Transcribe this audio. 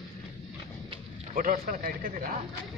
Photo ಹೊಡ್ಸ್ಕೊಳಕ ಇಟ್ಕೊಂಡಿರಾ?